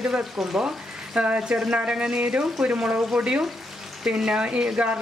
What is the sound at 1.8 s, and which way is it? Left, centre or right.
A man's voice, right.